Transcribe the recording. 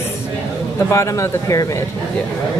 The bottom of the pyramid. Yeah.